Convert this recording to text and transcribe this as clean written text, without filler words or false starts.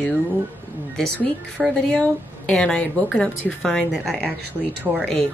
Do this week for a video, and I had woken up to find that I actually tore a